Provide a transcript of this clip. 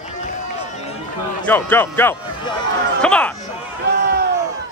Go, go, go. Come on.